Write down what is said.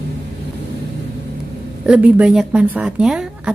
Lebih banyak manfaatnya.